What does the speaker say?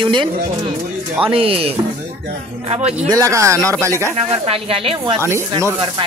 Union अनि अब बेलाका नगरपालिका। नगरपालिकाले। अनि।